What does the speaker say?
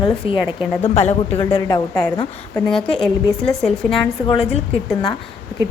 ഫീ അടയ്ക്കേണ്ടതും പല കുട്ടികളുടെ ഒരു ഡൗട്ടായിരുന്നു. അപ്പം നിങ്ങൾക്ക് LBSലെ സെൽഫ് ഫിനാൻസ് കോളേജിൽ കിട്ടുന്ന.